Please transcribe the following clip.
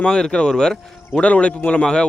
இருக்கிற ஒருவர் உடல் உழைப்பு மூலமாக.